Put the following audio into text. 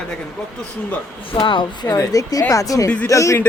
দেখেন কত সুন্দর। ওয়াও, দেখতেই পাচ্ছেন। ডিজিটাল প্রিন্টের।